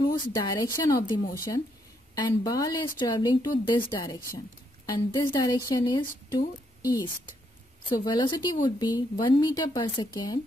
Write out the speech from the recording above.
Direction of the motion, and ball is traveling to this direction, and this direction is to east. So velocity would be 1 meter per second.